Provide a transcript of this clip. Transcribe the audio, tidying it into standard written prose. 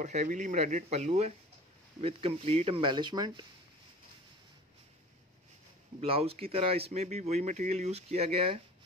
और heavily embroidered पल्लू है with complete embellishment. Blouse की तरह इसमें भी वही मटेरियल यूज़ किया गया है।